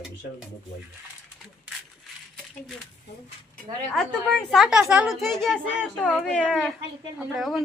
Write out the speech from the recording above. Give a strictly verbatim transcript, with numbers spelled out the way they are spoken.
આ તો પણ સાટા ચાલુ થઈ ગયા છે, તો હવે આપણે હવન.